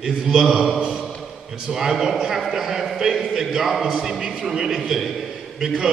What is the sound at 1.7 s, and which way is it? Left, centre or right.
A man's voice, centre.